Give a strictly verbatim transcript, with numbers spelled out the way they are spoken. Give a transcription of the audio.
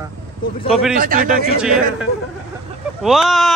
तो फिर स्प्लिटर क्यों चाहिए? वाह।